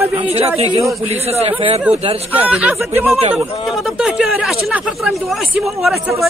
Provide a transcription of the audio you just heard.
ہمشیرہ، تُہۍ گٔیوٕ پُلیٖسَس، FIR گوٚو درج، کیٛاہ دٔلیٖل؟ تِمو کیٛاہ ووٚن؟ تِمو دوٚپ، تُہۍ پیٲرِو، اَسہِ چھِ نفر ترٛٲومٕتۍ اور، أسۍ یِمو اور، أسۍ ژَٹو۔